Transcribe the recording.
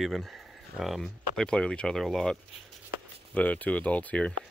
Even. They play with each other a lot, the two adults here.